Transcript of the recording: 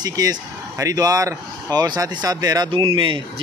ऋषिकेश, हरिद्वार और साथ ही साथ देहरादून में।